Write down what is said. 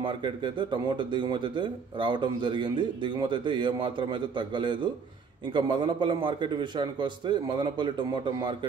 మార్కెట్కి అయితే టమోటా దిగుమతి అయితే రావడం జరిగింది. దిగుమతి అయితే ఏ మాత్రం అయితే తగ్గలేదు. ఇంకా మదనపల్లి మార్కెట్ విషయానికి వస్తే మదనపల్లి టమోటా మార్కెట్.